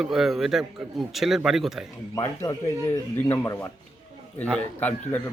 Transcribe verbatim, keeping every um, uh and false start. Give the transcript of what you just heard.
এটা ছেলের বাড়ি কোথায়? বাড়িটা হচ্ছে এই যে দুই নম্বর ওয়ার্ড, এই যে কাউন্সিলরের।